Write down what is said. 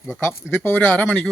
വെക്കാം. ഇതിപ്പോൾ ഒരു അരമണിക്കൂർ.